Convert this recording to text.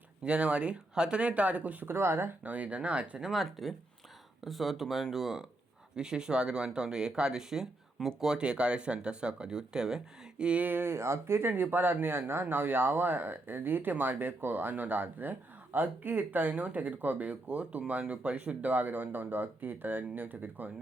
ಜನವರಿ 10ನೇ ತಾರೀಕು ಶುಕ್ರವಾರ ನಾವು ಇದನ್ನು ಆಚರಣೆ ಮಾಡ್ತೀವಿ. ಸೊ ತುಂಬ ಒಂದು ವಿಶೇಷವಾಗಿರುವಂಥ ಒಂದು ಏಕಾದಶಿ, ಮುಕ್ಕೋಟಿ ಏಕಾದಶಿ ಅಂತ ಸಹ ಕರೆಯುತ್ತೇವೆ. ಈ ಅಕ್ಕಿ ಹಿಟ್ಟಿನ ದೀಪಾರಾಧನೆಯನ್ನು ನಾವು ಯಾವ ರೀತಿ ಮಾಡಬೇಕು ಅನ್ನೋದಾದರೆ, ಅಕ್ಕಿ ಹಿಟ್ಟನ್ನು ತೆಗೆದುಕೋಬೇಕು. ತುಂಬ ಒಂದು ಪರಿಶುದ್ಧವಾಗಿರುವಂಥ ಒಂದು ಅಕ್ಕಿ ಹಿಟ್ಟನ್ನು ತೆಗೆದುಕೊಂಡು.